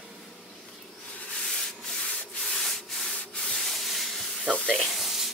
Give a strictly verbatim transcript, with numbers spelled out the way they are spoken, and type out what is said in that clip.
Filthy.